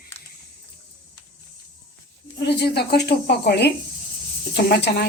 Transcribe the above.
ರುಚಿಗೆ ತಕ್ಕಷ್ಟು ಉಪ್ಪು ಹಾಕ್ಕೊಳ್ಳಿ, ತುಂಬ ಚೆನ್ನಾಗಿ.